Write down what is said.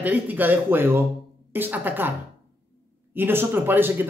Característica de juego es atacar. Y nosotros parece que